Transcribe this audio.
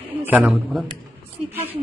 क्या नाम है तुम्हारा? शिखा।